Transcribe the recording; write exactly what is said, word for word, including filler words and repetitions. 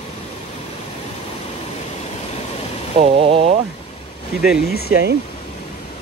Ó, que delícia, hein?